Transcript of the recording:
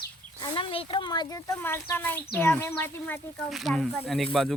અને મિત્રો, મજૂર તો મળતા નહીં તે અમે મતી મતી કામ ચાલુ કરી. અને એક બાજુ.